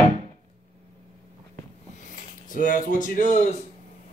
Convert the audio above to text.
So that's what she does.